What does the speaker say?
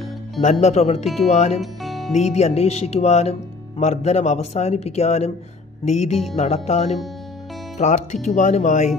നന്മ പ്രവർത്തിക്കുവാനും നീതി അന്വേഷിക്കുവാനും മർദ്ദനം അവസാനിപ്പിക്കാനും നീതി നടത്താനും പ്രാർത്ഥിക്കുവാനുമായി.